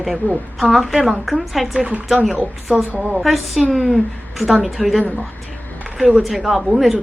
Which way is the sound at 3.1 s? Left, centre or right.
Centre.